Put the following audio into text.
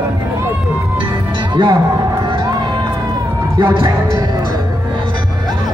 Yo. Yo, check.